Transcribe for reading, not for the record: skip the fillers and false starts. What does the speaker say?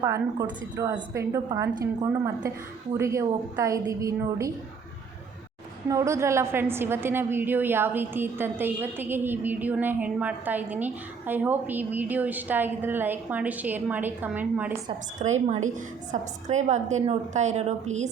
PAN ಕೊಡಿಸಿದ್ರು husband. PAN ತಿನ್ಕೊಂಡು ಮತ್ತೆ ಊರಿಗೆ ಹೋಗ್ತಾ ಇದ್ದೀವಿ ನೋಡಿ. ನೋಡಿದ್ರಲ್ಲ ಫ್ರೆಂಡ್ಸ್, ಇವತ್ತಿನ ವಿಡಿಯೋ ಯಾವ ರೀತಿ ಇತ್ತಂತ. ಇವತ್ತಿಗೆ ಈ ವಿಡಿಯೋನ ಎಂಡ್ ಮಾಡ್ತಾ ಇದ್ದೀನಿ. I hope ಈ ವಿಡಿಯೋ ಇಷ್ಟ ಆಗಿದ್ದರೆ ಲೈಕ್ ಮಾಡಿ, ಶೇರ್ ಮಾಡಿ, ಕಮೆಂಟ್ ಮಾಡಿ, ಸಬ್ಸ್ಕ್ರೈಬ್ ಮಾಡಿ. ಸಬ್ಸ್ಕ್ರೈಬ್ ಆಗದೆ ನೋಡ್ತಾ ಇರೋರು ಪ್ಲೀಸ್.